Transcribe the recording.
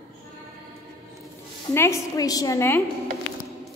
Next question है।